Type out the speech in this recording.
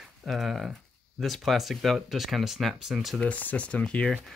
This plastic belt just kind of snaps into this system here.